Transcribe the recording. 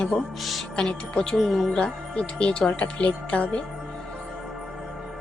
নেব, কারণ এতে প্রচুর নোংরা, ধুয়ে জলটা ফেলে দিতে হবে।